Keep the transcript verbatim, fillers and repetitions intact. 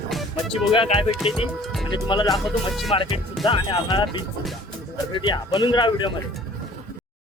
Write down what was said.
मच्छी बघूया काय भेटते ती आणि तुम्हाला दाखवतो मच्छी मार्केट सुद्धा आणि अर्नाळा बीच सुद्धा. तर भेटूया, बनून राहा व्हिडिओमध्ये.